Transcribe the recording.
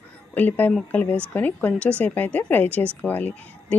ఉల్లిపాయ ముక్కలు వేసుకొని కొంచెం సేపు అయితే ఫ్రై చేసుకోవాలి.